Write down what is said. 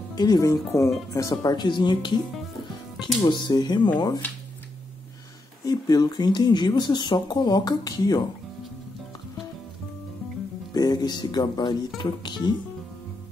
Ele vem com essa partezinha aqui que você remove e, pelo que eu entendi, você só coloca aqui, ó. Pega esse gabarito aqui.